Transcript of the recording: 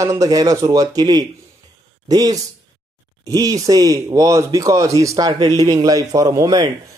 आनंद घ्यायला सुरुवात केली. This, he say, was because he started living life for a moment.